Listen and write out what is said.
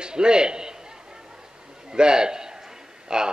Explain that.